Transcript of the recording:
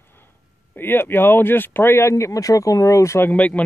Yep, y'all, just pray I can get my truck on the road so I can make my